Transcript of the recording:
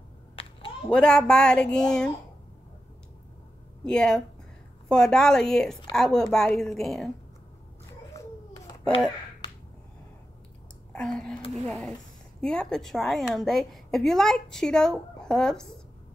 Would I buy it again? Yeah. For $1, yes, I would buy these again. But I don't know, you guys, you have to try them. If you like Cheeto Puffs,